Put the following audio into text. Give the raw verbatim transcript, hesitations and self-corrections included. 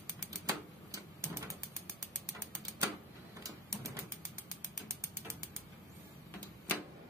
(no speech)